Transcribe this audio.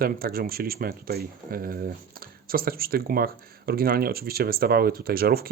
Także musieliśmy tutaj zostać przy tych gumach. Oryginalnie oczywiście wystawały tutaj żarówki.